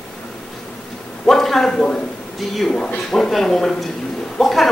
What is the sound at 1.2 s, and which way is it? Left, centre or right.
A man's voice, centre.